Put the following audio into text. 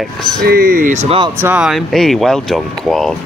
Hey, it's about time. Hey, well done, Quan.